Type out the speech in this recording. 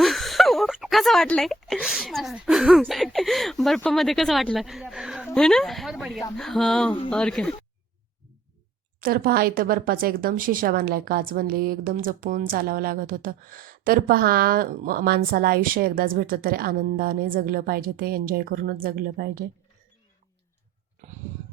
कसं वाटलंय बर्फामध्ये? कसं वाटलं, है ना? हा, और क्या. तर पहा, इथं बर्फाचा एकदम शिशा बांधलाय, काच बनली, एकदम जपून चालावं लागत होतं. तर पहा, माणसाला आयुष्य एकदाच भेटतं, तरी आनंदाने जगलं पाहिजे, ते एन्जॉय करूनच जगलं पाहिजे.